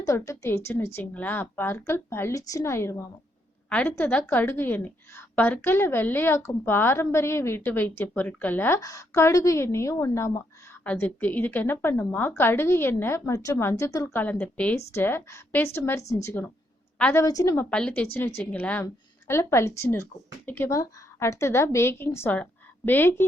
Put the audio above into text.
தொட்டு தேய்ச்சுன்னு வச்சுங்களேன், பற்கள் பளிச்சுன்னு ஆயிருமாமா. அடுத்ததா கடுகு எண்ணெய். பற்களை வெள்ளையாக்கும் பாரம்பரிய வீட்டு வைத்திய பொருட்களை கடுகு எண்ணெயும் ஒண்ணாமா. இதுக்கு என்ன பண்ணுமா, கடுகு எண்ணெய் மற்றும் மஞ்சத்தூள் கலந்த பேஸ்ட் மாதிரி செஞ்சுக்கணும். அதை வச்சு நம்ம பல்லு தேய்ச்சுன்னு வச்சுங்களேன், நல்லா பளிச்சுன்னு இருக்கும். ஓகேவா? அடுத்ததா baking soda. Baking